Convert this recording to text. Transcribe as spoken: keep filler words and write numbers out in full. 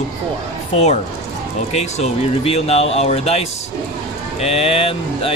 Four. Four. Okay, so we reveal now our dice. And I